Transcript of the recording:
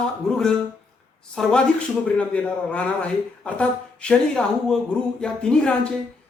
गुरुग्रह सर्वाधिक शुभ परिणाम देणारा राहणार आहे. अर्थात शनी, राहू व गुरु या तिन्ही ग्रहांचे.